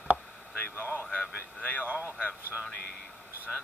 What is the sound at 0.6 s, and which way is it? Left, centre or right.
Speech, left.